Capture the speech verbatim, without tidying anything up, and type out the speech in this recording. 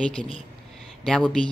Awakening. That would be.